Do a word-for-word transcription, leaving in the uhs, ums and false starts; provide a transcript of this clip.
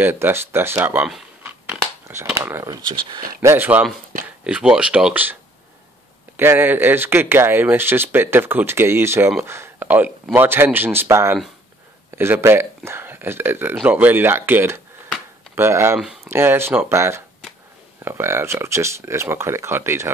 Good. That's that's that one. That's that one. That was just next one is Watch Dogs. Again, it, it's a good game. It's just a bit difficult to get used to. I'm, I, my attention span is a bit. It's, it's not really that good, but um, yeah, it's not bad. Not bad. Just there's my credit card details.